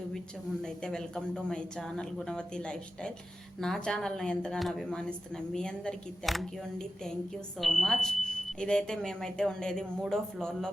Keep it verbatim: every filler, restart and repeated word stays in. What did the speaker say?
చూపించే ముందైతే welcome to my channel Gunavathi lifestyle. నా ఛానల్ను ఎంతగానో అభిమానిస్తున్న మీ అందరికీ thank you అండి, thank you so much. ఇదైతే మేమైతే ఉండేది మూడో ఫ్లోర్లో.